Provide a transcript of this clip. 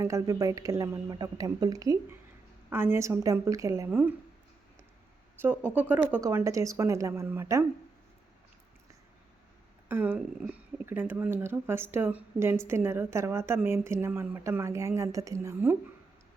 కలిపి బయటకు వెళ్ళామన్నమాట. ఒక టెంపుల్కి, ఆంజనేయ స్వామి టెంపుల్కి వెళ్ళాము. సో ఒక్కొక్కరు ఒక్కొక్క వంట చేసుకొని వెళ్ళామన్నమాట. ఇక్కడ ఎంతమంది ఉన్నారు? ఫస్ట్ జెంట్స్ తిన్నారు, తర్వాత మేము తిన్నాం అనమాట. మా గ్యాంగ్ అంతా తిన్నాము.